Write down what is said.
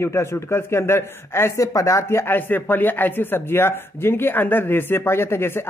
nutraceuticals के अंदर ऐसे पदार्थ या ऐसे फल या ऐसी सब्जियां जिनके अंदर रेशे पाए जाते हैं, जैसे